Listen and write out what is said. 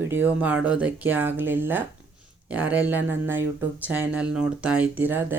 Video ಮಾಡೋದಕ್ಕೆ ಆಗಲಿಲ್ಲ. ಯಾರೆಲ್ಲ ನನ್ನ ಯೂಟ್ಯೂಬ್ ಚಾನಲ್ ನೋಡ್ತಾ ಇದ್ದೀರಾ.